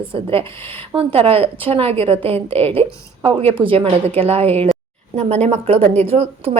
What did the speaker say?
ಒಂಥರ ಚೆನ್ನಾಗಿರುತ್ತೆ ಅಂತ ಹೇಳಿ ಅವ್ರಿಗೆ ಪೂಜೆ ಮಾಡೋದಕ್ಕೆಲ್ಲ ಹೇಳಿ. ನಮ್ಮನೆ ಮಕ್ಕಳು ಬಂದಿದ್ದರು ತುಂಬ.